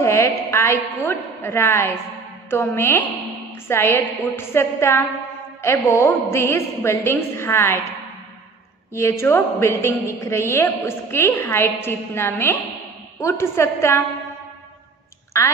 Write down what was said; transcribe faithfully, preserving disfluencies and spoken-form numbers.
That I could rise, तो मैं शायद उठ सकता, above this building's height, ये जो बिल्डिंग दिख रही है उसकी हाइट जितना मैं उठ सकता।